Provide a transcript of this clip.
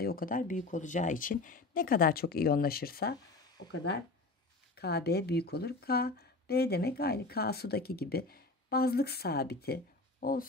O kadar büyük olacağı için ne kadar çok iyonlaşırsa o kadar Kb büyük olur. Kb demek aynı K sudaki gibi bazlık sabiti. O.